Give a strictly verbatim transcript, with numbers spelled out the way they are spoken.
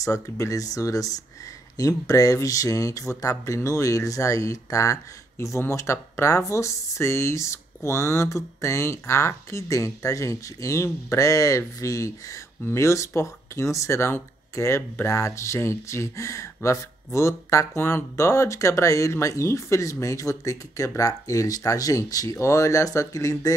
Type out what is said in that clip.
Só que belezuras. Em breve, gente, vou tá abrindo eles aí, tá? E vou mostrar pra vocês quanto tem aqui dentro, tá, gente? Em breve, meus porquinhos serão quebrados, gente. Vai, vou tá com a dó de quebrar eles, mas infelizmente vou ter que quebrar eles, tá, gente? Olha só que lindeza.